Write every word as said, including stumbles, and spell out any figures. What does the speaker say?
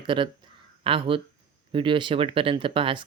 करत आहोत. व्हिडिओ शेवटपर्यंत पहा.